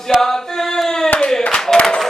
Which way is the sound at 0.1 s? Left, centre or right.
Centre.